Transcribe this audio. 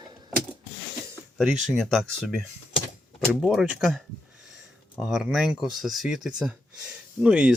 Рішення так собі. Приборочка. Гарненько все світиться. Ну і